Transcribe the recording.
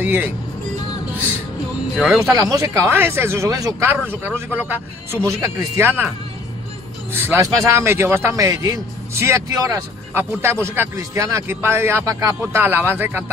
Si no le gusta la música, bájese, se sube en su carro se coloca su música cristiana. La vez pasada me llevó hasta Medellín, 7 horas a punta de música cristiana, aquí para allá, para acá, a punta de alabanza y cantar.